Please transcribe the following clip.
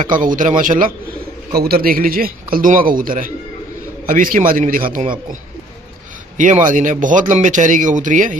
का कबूतर है माशाल्लाह। कबूतर देख लीजिए, कलदुमा कबूतर है। अभी इसकी मादिन भी दिखाता हूँ मैं आपको। ये मादिन है, बहुत लंबे चेहरे की कबूतरी है।